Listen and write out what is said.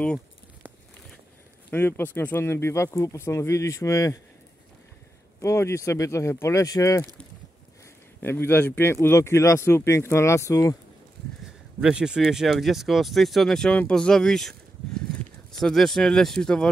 No i po skończonym biwaku postanowiliśmy pochodzić sobie trochę po lesie. Jak widać, uroki lasu, piękno lasu. W lesie czuję się jak dziecko. Z tej strony chciałem pozdrowić serdecznie leśnych towarzyszy.